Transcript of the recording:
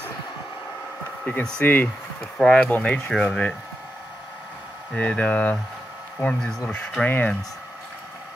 You can see the friable nature of it. It forms these little strands.